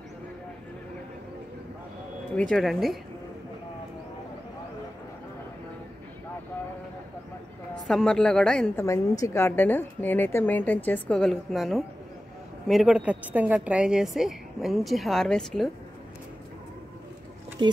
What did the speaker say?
ఇవి చూడండి, సమ్మర్లో కూడా ఇంత మంచి గార్డెన్ నేనైతే మెయింటైన్ చేసుకోగలుగుతున్నాను. మీరు కూడా ఖచ్చితంగా ట్రై చేసి మంచి హార్వెస్ట్లు.